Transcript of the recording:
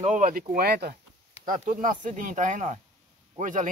Nova de coentro. Tá tudo nascidinho, tá vendo? Coisa linda.